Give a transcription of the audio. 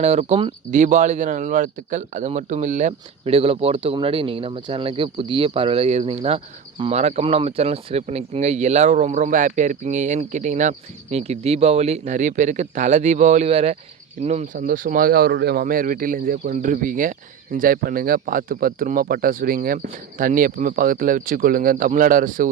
அனைவருக்கும் தீபாவளி தின நல்வாழ்த்துக்கள். அது மட்டும் இல்லை, வீடியோக்குள்ளே போகிறதுக்கு முன்னாடி நீங்கள் நம்ம சேனலுக்கு புதிய பார்வையாளர் இருந்தீங்கன்னா மறக்காம நம்ம சேனலை சப்ஸ்கிரைப் பண்ணிக்கோங்க. எல்லோரும் ரொம்ப ரொம்ப ஹாப்பியாக இருப்பீங்க. ஏன்னு கேட்டிங்கன்னா இன்றைக்கி தீபாவளி, நிறைய பேருக்கு தலை தீபாவளி வேறு. இன்னும் சந்தோஷமாக அவருடைய மாமியார் வீட்டில் என்ஜாய் பண்ணிருப்பீங்க. என்ஜாய் பண்ணுங்கள். பார்த்து பத்திரமா பட்டாசு வெடிங்க. தண்ணி எப்பவுமே பக்கத்தில் வச்சுக்கொள்ளுங்க. தமிழ்நாடு அரசு.